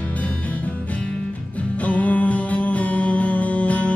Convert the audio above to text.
Oh.